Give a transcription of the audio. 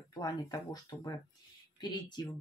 В плане того, чтобы перейти в